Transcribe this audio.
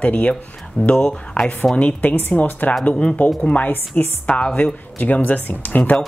Bateria do iPhone tem se mostrado um pouco mais estável, digamos assim. Então,